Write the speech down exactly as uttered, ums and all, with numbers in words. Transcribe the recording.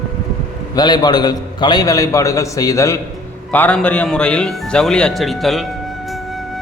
வேலைப்பாடுகள், கலை வேலைப்பாடுகள் செய்தல், பாரம்பரிய முறையில் ஜவுளி அச்சடித்தல்.